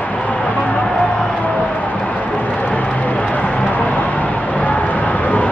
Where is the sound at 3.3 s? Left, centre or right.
Left.